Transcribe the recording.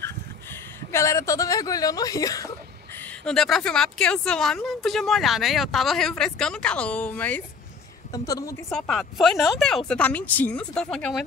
A galera toda mergulhou no rio. Não deu pra filmar porque o celular não podia molhar, né? Eu tava refrescando o calor, mas estamos todo mundo ensopado. Foi não, Teu? Você tá mentindo? Você tá falando que a mãe